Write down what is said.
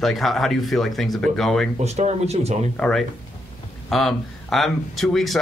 Like, how do you feel like things have been going? Well, starting with you, Tony. All right. I'm 2 weeks.